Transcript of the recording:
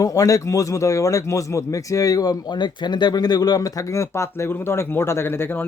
অনেক মজবুত, অনেক মজবুত। ম্যাক্সিমাম অনেক ফ্যানে দেখবেন কিন্তু এগুলো আমরা থাকে কিন্তু পাতলা, এগুলো কিন্তু অনেক মোটা। দেখেন দেখেন।